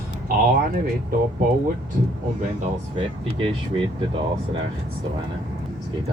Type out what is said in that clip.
A wird hier gebaut und wenn das fertig ist, wird das rechts hier hin. Es gibt